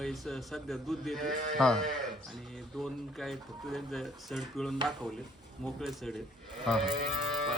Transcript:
म्हैस सध्या दूध देते. आणि दोन काय फक्त त्यांचं सड पिळून दाखवले, मोकळे सड आहेत. हां हां.